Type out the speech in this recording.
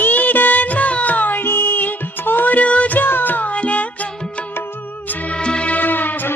ഇടനാഴിയിൽ ഒരു ജാലകം.